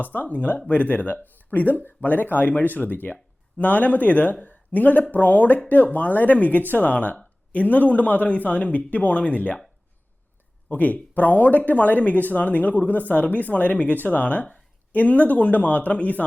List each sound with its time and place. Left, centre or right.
0.0 s speech: left
10.7 s speech: left